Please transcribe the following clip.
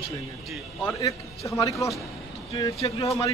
लेंगे। जी। और एक हमारी क्रॉस चेक जो है हमारी।